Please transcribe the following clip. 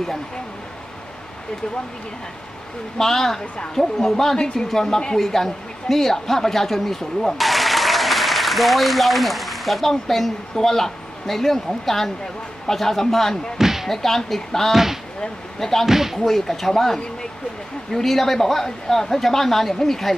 กัน มาทุกหมู่บ้านทุกชุมชนมาคุยกันนี่แหละภาคประชาชนมีส่วนร่วม โดยเราเนี่ยจะต้องเป็นตัวหลักในเรื่องของการประชาสัมพันธ์ในการติดตาม ในการพูดคุยกับชาวบ้าน อยู่ดีเราไปบอกว่าถ้าชาวบ้านมาเนี่ยไม่มีใคร